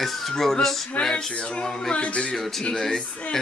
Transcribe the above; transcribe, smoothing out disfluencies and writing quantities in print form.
My throat is scratchy. I don't want to make a video today.